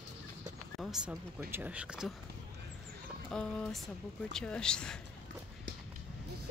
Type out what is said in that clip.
O, sa bukur që është këtu. O, sa bukur që është.